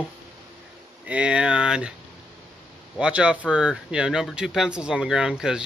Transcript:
And watch out for, you know, number 2 pencils on the ground, because